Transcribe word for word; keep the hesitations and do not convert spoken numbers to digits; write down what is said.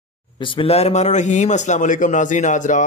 बिस्मिल्लाहिर्रहमानिर्रहीम। अस्सलाम वालेकुम नाज़रीन, आज रात।